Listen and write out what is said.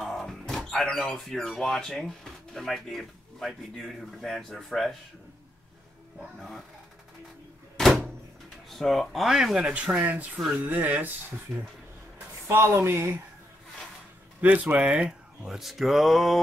I don't know if you're watching. There might be a dude who demands they're fresh or whatnot. So I am going to transfer this. If you follow me this way, let's go.